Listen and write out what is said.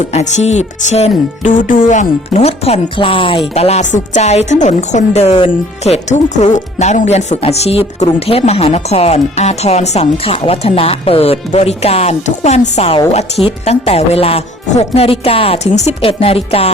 ฝึกอาชีพ เช่น ดูดวง นวดผ่อนคลาย ตลาดสุขใจ ถนนคนเดิน เขตทุ่งครุ ณ โรงเรียนฝึกอาชีพ กรุงเทพมหานคร อาทรสังขวัฒนะ เปิดบริการทุกวันเสาร์อาทิตย์ ตั้งแต่เวลา 6 นาฬิกาถึง 11 นาฬิกา